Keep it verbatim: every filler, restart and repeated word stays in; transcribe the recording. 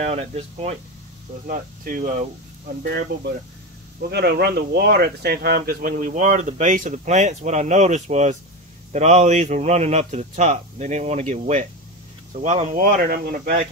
Down at this point, so it's not too uh, unbearable, but we're gonna run the water at the same time, because when we watered the base of the plants, what I noticed was that all of these were running up to the top. They didn't want to get wet. So while I'm watering, I'm gonna vacuum.